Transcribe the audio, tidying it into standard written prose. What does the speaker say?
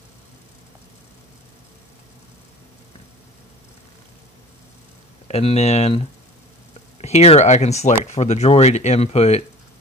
And then here I can select for the Droid input.